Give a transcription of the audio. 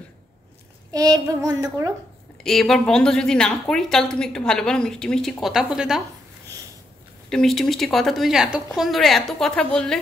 এবার বন্ধ করো। এবার বন্ধ যদি না করি তাহলে তুমি একটু ভালো ভালো মিষ্টি মিষ্টি কথা বলে দাও, একটু মিষ্টি মিষ্টি কথা। তুমি যে এতক্ষণ ধরে এত কথা বললে।